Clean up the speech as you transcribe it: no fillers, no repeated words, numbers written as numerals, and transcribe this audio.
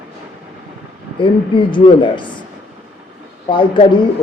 MP jewellers, পাইকারি।